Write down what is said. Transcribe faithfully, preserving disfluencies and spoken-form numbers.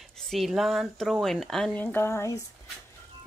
Cilantro and onion, guys.